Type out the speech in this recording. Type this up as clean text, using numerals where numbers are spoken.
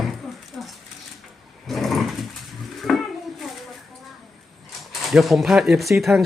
เดี๋ยวผมพา FC ทาง